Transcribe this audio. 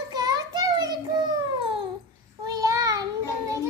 காத்தா இருக்கும்.